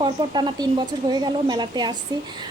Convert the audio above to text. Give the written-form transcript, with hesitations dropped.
পরপর টানা 3 বছর হয়ে গেল মেলাতে আসছি।